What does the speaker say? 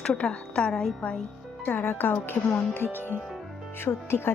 কষ্টটা তারাই পায় যারা কাউকে মন থেকে সত্যিকার।